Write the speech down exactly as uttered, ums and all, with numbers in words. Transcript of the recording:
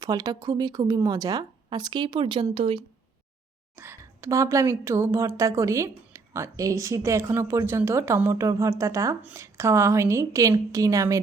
ফলটা খুবই খুবই মজা। আজকে এই পর্যন্তই। তো ভাবলাম একটু ভর্তা করি। এই শীতে এখনও পর্যন্ত টমেটোর ভর্তাটা খাওয়া হয়নি। কেন কী নামে।